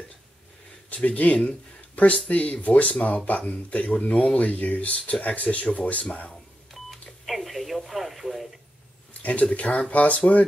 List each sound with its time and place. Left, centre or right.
0.8 s speech: left
4.4 s speech: left
6.7 s telephone dialing: centre
7.9 s radio: centre
9.2 s speech: left